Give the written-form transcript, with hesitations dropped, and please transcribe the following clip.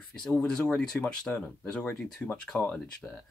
There's already too much sternum. There's already too much cartilage there.